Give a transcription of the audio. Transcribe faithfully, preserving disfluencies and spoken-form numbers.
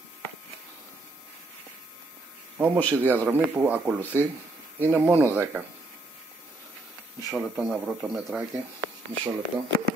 Όμως η διαδρομή που ακολουθεί είναι μόνο δέκα. Μισό λεπτό να βρω το μετράκι. Μισό λεπτό.